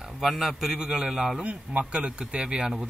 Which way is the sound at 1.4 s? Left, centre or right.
Right.